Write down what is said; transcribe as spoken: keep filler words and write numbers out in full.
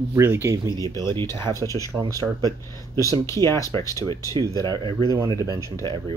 really gave me the ability to have such a strong start, but there's some key aspects to it too that I, I really wanted to mention to everyone.